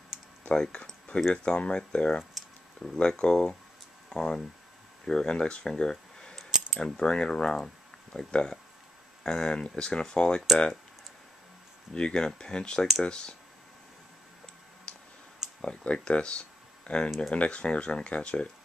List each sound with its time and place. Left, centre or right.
0.6 s speech: centre
5.7 s a sound: centre
6.8 s speech: left
8.3 s speech: left
11.9 s speech: centre
14.9 s clicking: left
15.6 s speech: left